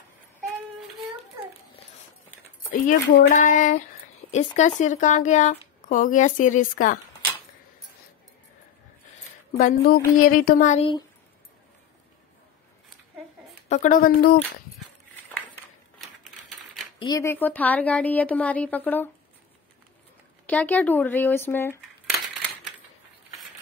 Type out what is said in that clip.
ये घोड़ा है, इसका सिर कहाँ गया? खो गया सिर इसका। बंदूक ये रही तुम्हारी, पकड़ो बंदूक। ये देखो थार गाड़ी है तुम्हारी, पकड़ो। क्या क्या ढूंढ रही हो इसमें?